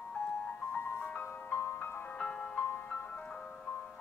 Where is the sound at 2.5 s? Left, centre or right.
Left.